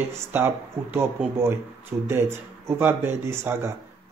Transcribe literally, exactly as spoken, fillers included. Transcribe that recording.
Stab Uto Boy to death over birthday saga.